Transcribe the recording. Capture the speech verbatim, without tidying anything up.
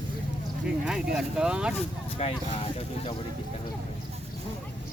นี่ไงเดือนก่อน ไก่อาเจ้าเจ้าบริกินจะเฮิง